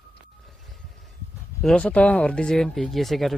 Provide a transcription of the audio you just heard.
જોશો તો અડધી જેવી પી ગઈ છે ગાટું.